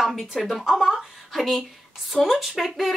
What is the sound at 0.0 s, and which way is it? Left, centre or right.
A woman's voice, centre.